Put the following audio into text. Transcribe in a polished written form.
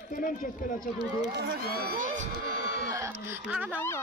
བསོད་ནམས་ཆོས་འཕེལ་ལ་ཕྱག་ཏུ་དགོས།